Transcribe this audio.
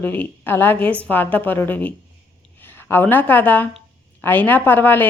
అలాగే స్వార్థపరుడివి. అవునా కాదా? అయినా పర్వాలేదు.